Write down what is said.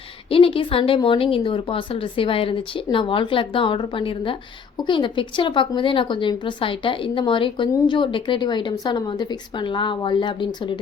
இன்றைக்கி Sunday morning இந்த ஒரு பார்சல் ரிசீவ் ஆயிருந்துச்சு. நான் வால் கிளாக் தான் ஆர்டர் பண்ணியிருந்தேன். ஓகே, இந்த பிக்சரை பார்க்கும்போதே நான் கொஞ்சம் இம்ப்ரெஸ் ஆகிட்டேன். இந்த மாதிரி கொஞ்சம் டெக்கரேட்டிவ் ஐட்டம்ஸாக நம்ம வந்து ஃபிக்ஸ் பண்ணலாம் வாலில் அப்படின்னு சொல்லிட்டு.